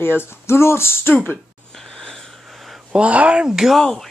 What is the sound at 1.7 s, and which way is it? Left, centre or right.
Wheeze, centre.